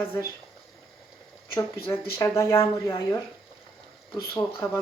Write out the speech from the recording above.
Hazır. Çok güzel. Dışarıda yağmur yağıyor. Bu soğuk hava.